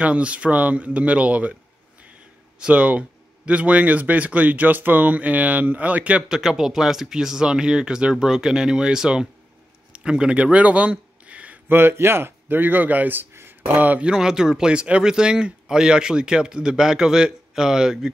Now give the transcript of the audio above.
Comes from the middle of it. So this wing is basically just foam, and I kept a couple of plastic pieces on here because they're broken anyway, so I'm gonna get rid of them. But yeah, there you go, guys. You don't have to replace everything. I actually kept the back of it.